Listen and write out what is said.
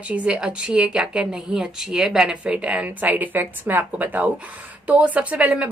चीज़ें अच्छी है, क्या क्या नहीं अच्छी है, benefit and side effects मैं आपको बताऊँ। तो सबसे पहले मैं